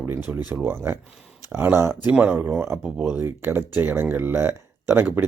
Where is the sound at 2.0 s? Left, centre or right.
Centre.